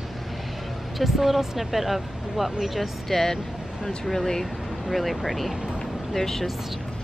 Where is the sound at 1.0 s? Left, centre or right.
Centre.